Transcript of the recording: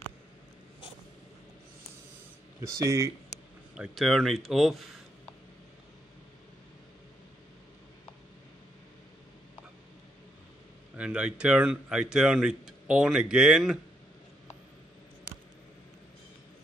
You see, I turn it off. And I turn it on again.